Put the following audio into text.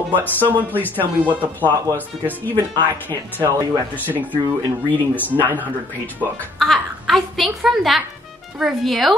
But someone please tell me what the plot was, because even I can't tell you after sitting through and reading this 900-page book. I think from that review,